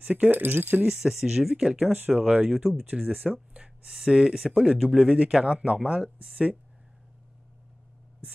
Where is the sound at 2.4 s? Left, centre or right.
Centre.